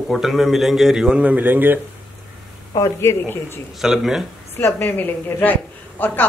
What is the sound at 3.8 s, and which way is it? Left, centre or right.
Speech, centre.